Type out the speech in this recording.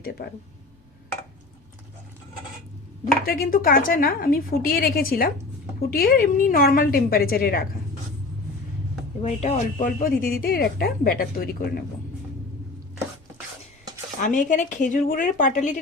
দিতে পারো। দুধটা কিন্তু কাঁচা না, আমি ফুটিয়ে রেখেছিলাম, ফুটিয়ে এমনি নর্মাল টেম্পারেচারে রাখা। এবার এটা অল্প অল্প দিতে দিতে এর একটা ব্যাটার তৈরি করে নেব। আমি এখানে খেজুর গুড়ের পাটালিটা।